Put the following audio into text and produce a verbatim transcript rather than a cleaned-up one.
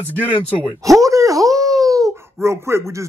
Let's get into it. Hootie hoo! Real quick, we just